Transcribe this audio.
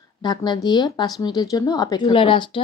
ঢাকনা দিয়ে 5 মিনিটের জন্য অপেক্ষা। চুলার আঁচটা।